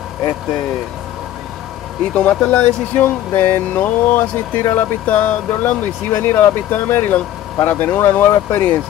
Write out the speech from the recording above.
Y tomaste la decisión de no asistir a la pista de Orlando y sí venir a la pista de Maryland para tener una nueva experiencia.